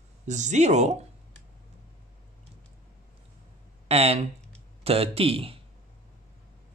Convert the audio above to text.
0 and 30.